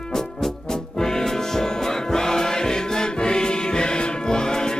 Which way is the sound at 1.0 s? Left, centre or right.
Centre.